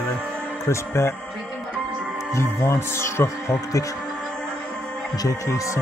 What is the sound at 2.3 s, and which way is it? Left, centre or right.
Speech, left.